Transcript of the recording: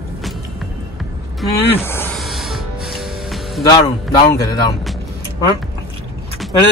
দারুণ দারুণ খেতে, দারুণ।